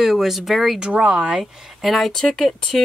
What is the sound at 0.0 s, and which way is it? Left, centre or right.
Speech, centre.